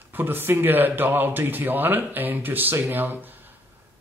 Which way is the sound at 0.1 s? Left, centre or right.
Right.